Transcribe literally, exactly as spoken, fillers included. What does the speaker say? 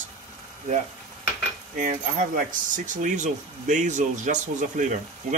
Yeah. And I have like six leaves of basil just for the flavor. We're gonna